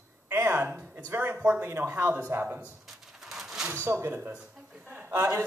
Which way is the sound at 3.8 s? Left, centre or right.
Right.